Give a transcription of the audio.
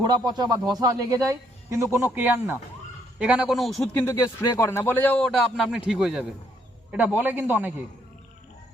ঘোড়া পচা বা ধসা লেগে যায়, কিন্তু কোনো কেয়ার না। এখানে কোনো ওষুধ কিন্তু কেউ স্প্রে করে না, বলে যাও ওটা আপনা আপনি ঠিক হয়ে যাবে, এটা বলে কিন্তু অনেকে।